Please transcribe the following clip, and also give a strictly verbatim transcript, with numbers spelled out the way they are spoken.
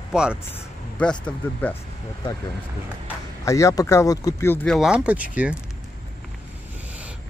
Parts. Best of the best. Вот так я вам скажу. А я пока вот купил две лампочки.